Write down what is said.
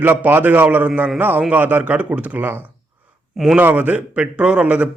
இல்லை பாதுகாவலர் இருந்தாங்கன்னா அவங்க ஆதார் கார்டு கொடுத்துக்கலாம். மூணாவது, பெற்றோர் அல்லது